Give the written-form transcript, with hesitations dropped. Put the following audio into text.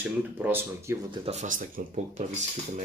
É muito próximo aqui, eu vou tentar afastar aqui um pouco para ver se fica melhor.